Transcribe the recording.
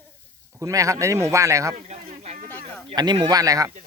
คุณแม่ครับอันนี้หมู่บ้านอะไรครับ อันนี้หมู่บ้านอะไรครับ